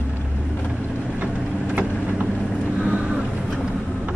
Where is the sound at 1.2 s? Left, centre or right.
Right.